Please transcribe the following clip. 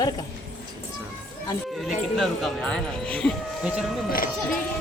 बरं का? आणि कितना रुका मैं आया ना.